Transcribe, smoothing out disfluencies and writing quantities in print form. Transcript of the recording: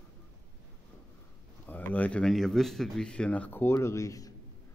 Oh, Leute, wenn ihr wüsstet, wie es hier nach Kohle riecht.